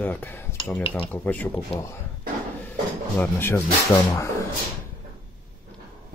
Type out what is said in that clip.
Так, что у меня там, колпачок упал. Ладно, сейчас достану.